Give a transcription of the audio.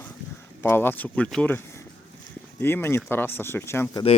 Палацу культури імені Тараса Шевченка.